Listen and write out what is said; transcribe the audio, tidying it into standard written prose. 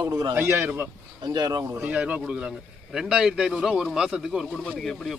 கொடுக்குறாங்க. 5000 ரூபாய். 5000 ரூபா கொடுக்குறாங்க. 5000 ரூபாய் கொடுக்குறாங்க. 2500 ரூபா ஒரு மாசத்துக்கு ஒரு குடும்பத்துக்கு எப்படி?